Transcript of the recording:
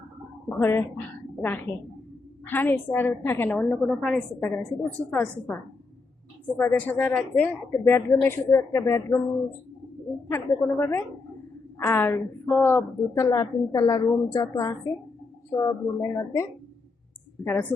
ঘরে রাখে। ফার্নিচার থাকে না, অন্য কোনো ফার্নিচার থাকে না, শুধু sofa sofa sofa দিয়ে সাজা রাখবে। একটা বেডরুমে শুধু একটা বেডরুম থাকবে কোনোভাবে, আর সব দোতলা তিনতলা রুম যত আছে সব রুমের মধ্যে তারা।